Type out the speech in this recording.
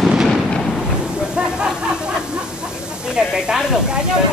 Dile, petardo.